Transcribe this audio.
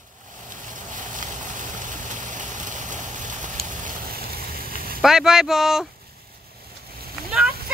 Bye-bye, ball. Not.